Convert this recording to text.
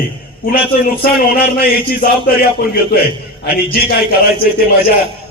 कुणाचं नुकसान होणार नाही याची जबाबदारी आपण घेतोय. आणि जे काय करायचंय ते माझ्या.